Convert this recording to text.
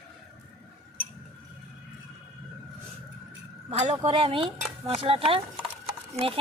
ভালো করে আমি মশলাটা মেখে।